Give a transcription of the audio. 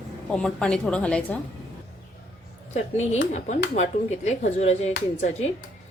कोमट पाणी थोडं घालायचं. चटणी ही आपण वाटून घेतली खजुराची, चिंचाची.